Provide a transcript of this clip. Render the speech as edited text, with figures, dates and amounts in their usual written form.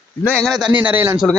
இன்னும் எங்கே தண்ணி நிறையலன்னு சொல்லுங்க.